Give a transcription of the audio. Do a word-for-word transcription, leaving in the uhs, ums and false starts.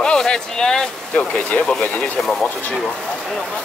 我有提钱的。这有价钱，无价钱你千万莫出手哦。